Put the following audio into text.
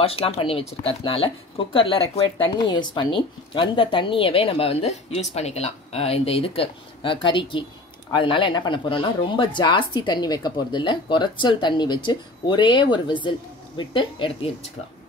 வாஷ்லாம் பண்ணி வச்சுருக்கிறதுனால குக்கரில் ரெக்வயர்ட் தண்ணி யூஸ் பண்ணி அந்த தண்ணியவே நம்ம வந்து யூஸ் பண்ணிக்கலாம் இந்த இதுக்கு கறிக்கு. அதனால் என்ன பண்ண போகிறோம்னா ரொம்ப ஜாஸ்தி தண்ணி வைக்க போகிறது இல்லை, குறைச்சல் தண்ணி வச்சு ஒரே ஒரு விசில் விட்டு எடுத்து வச்சுக்கலாம்.